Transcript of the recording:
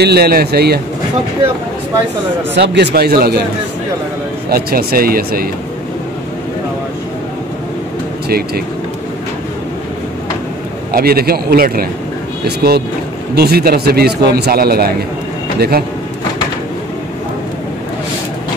ले लें, सही है। सबके स्पाइस अलग अलग, सबके स्पाइस अलग है। अच्छा सही है, सही है, ठीक ठीक। अब ये देखें उलट रहे हैं इसको, दूसरी तरफ से भी इसको मसाला लगाएंगे। देखा।